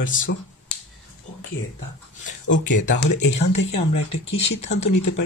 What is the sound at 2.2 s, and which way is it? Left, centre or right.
Speech, left.